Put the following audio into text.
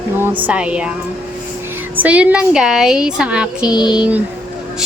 No, sayang. So, yun lang guys, ang aking